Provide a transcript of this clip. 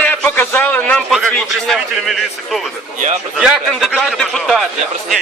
Показали нам Вы как бы посвідчення. Представитель милиции, кто вы такой? Я кандидат в депутати.